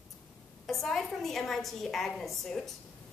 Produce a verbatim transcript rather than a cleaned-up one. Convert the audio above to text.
Aside from the M I T Agnes suit,